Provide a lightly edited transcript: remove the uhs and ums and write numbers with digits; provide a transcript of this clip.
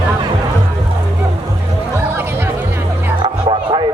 ปลอดภัย